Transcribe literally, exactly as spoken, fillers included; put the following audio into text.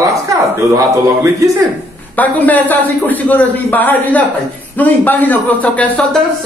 Lascado. Eu já tô logo lhe dizendo. Vai começar assim com os seguranças me embarram, rapaz. Não me embarre não, que eu só quero só dançar.